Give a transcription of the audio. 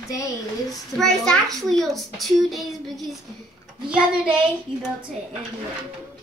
Days to Bryce, build. Actually, it was 2 days because the other day you built it in.